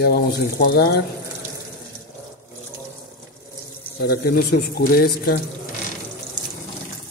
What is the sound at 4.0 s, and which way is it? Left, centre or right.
Speech, left.